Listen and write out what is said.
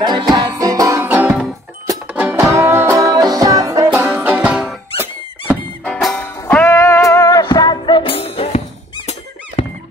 Dans les Champs-Élysées. Aux Champs-Élysées. Aux Champs-Élysées.